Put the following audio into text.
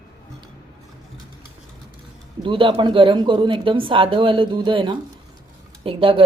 दूध आपण गरम करून एकदम साधंवालं दूध आहे ना, एकदा.